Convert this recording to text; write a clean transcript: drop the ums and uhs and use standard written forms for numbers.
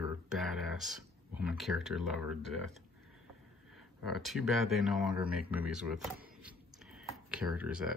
Badass woman character, love her to death. Too bad they no longer make movies with characters that